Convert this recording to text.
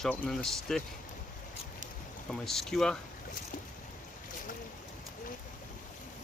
Sharpening the stick on my skewer.